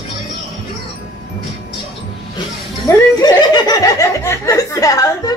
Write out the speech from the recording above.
What is it? The sound.